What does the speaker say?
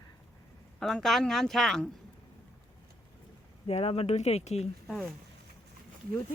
อลังการงานช่าง เดี๋ยวเรามาดูกันอีกที เออ อยู่ที่